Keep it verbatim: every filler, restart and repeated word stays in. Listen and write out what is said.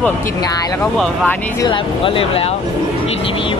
ผมกินงายแล้วก็หัวฟ้านี่ชื่ออะไรผมก็ลืมแล้ว ยู ที บี.